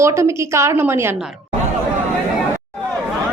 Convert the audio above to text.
ఓటమికి కారణమని అన్నారు.